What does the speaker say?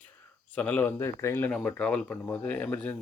So அதனால் வந்து ட்ரெயினில் நம்ம ட்ராவல் பண்ணும்போது எமர்ஜென்சி.